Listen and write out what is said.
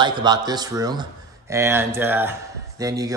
Like about this room. And then you go.